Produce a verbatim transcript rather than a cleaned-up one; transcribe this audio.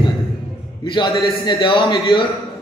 Mücadelesine devam ediyor.